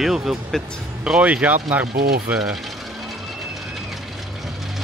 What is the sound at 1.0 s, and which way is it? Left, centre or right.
Speech, centre.